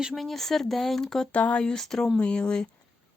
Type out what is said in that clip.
Ж мені в серденько таю стромили.